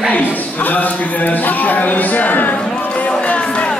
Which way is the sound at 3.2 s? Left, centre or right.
Left.